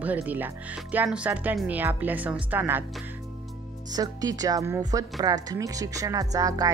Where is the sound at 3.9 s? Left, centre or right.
Centre.